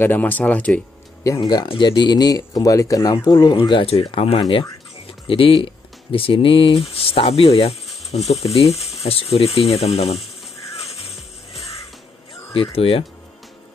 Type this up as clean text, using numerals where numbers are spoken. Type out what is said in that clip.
Ada masalah cuy. Ya, enggak jadi ini kembali ke 60, enggak cuy, aman ya. Jadi di sini stabil ya untuk di security-nya teman-teman. Gitu ya.